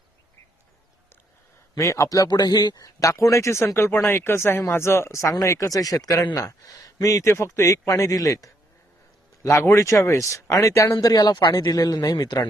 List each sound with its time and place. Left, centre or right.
1.7 s speech: left
5.3 s speech: left
9.4 s speech: left